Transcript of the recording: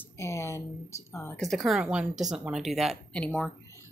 And because the current one doesn't want to do that anymore.